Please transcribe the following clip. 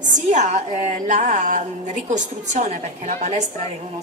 Sia la ricostruzione, perché la palestra era in uno